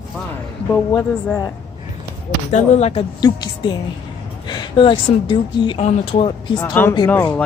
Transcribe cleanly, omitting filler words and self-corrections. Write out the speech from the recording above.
Fine. But what is that? That look like a dookie stain. Look like some dookie on the toilet piece of toilet paper. No,